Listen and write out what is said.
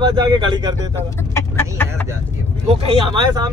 पास जाके खड़ी कर देता था। नहीं यार जाती है। वो कहीं हमारे सामने।